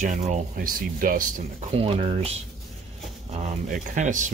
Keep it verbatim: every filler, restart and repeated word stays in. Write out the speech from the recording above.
General, I see dust in the corners. Um, it kind of